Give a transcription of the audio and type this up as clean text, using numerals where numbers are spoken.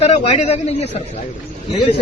ವಾಡಿದಾಗ ಇಲ್ಲ ಸರ್.